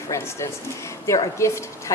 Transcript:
For instance, there are gift